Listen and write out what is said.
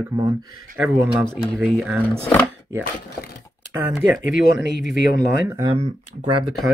Pokemon. Everyone loves Eevee, and yeah, if you want an Eevee V online, grab the code.